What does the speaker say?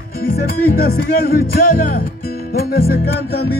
Y se pinta cigarro y chala, donde se cantan.